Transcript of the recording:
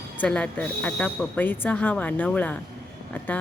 चला तर आता पपईचा हा वानवळा आता.